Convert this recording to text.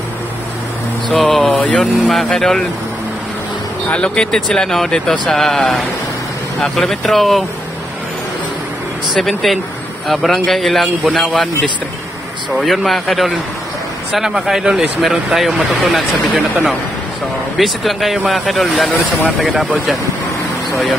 So yun mga kaidol, located sila no dito sa kilometro 17, Barangay Ilang, Bunawan District. So yun mga kaidol, sana mga kaidol is meron tayong matutunan sa video na to, no. So visit lang kayo mga kaidol, lalo na sa mga taga Davao dyan. So yun.